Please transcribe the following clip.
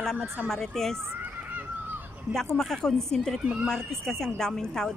Salamat sa Marites. Hindi ako makakonsentrate magmarites kasi ang daming tao.